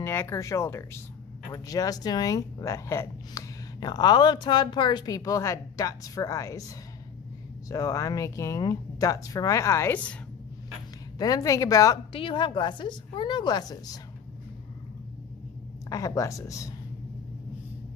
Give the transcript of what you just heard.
Neck or shoulders. We're just doing the head. Now, all of Todd Parr's people had dots for eyes. So I'm making dots for my eyes. Then think about, do you have glasses or no glasses? I have glasses.